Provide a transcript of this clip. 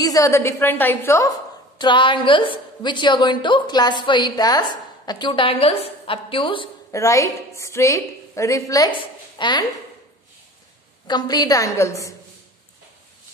These are the different types of triangles which you are going to classify it as acute angles, obtuse, right, straight, reflex and complete angles.